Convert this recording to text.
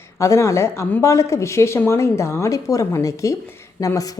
அதனால் அம்பாளுக்கு விசேஷமான இந்த ஆடிப்பூரம் அன்னைக்கு நம்ம